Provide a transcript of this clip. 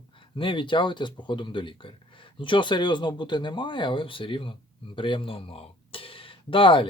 Не відтягуйте з походом до лікаря. Нічого серйозного бути не має, але все рівно приємного мало. Далі.